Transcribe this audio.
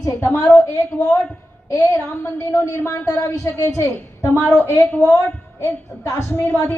છે. તમારો એક વોટ એ રામ મંદિરનું નિર્માણ કરાવી શકે છે. તમારો એક વોટ એ કાશ્મીરમાંથી.